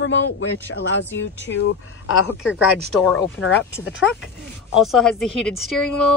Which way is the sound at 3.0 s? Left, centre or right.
Centre.